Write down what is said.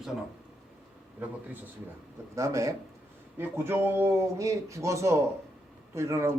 선언 이런 것들이 있었습니다. 그 다음에 이 고종이 죽어서 또 일어난.